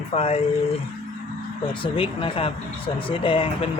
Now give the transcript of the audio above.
ไฟ เปิดสวิตช์นะครับ ส่วนสีแดงเป็น